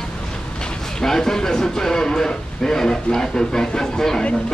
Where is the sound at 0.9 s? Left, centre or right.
Centre.